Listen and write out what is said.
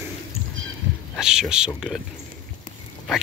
That's just so good. I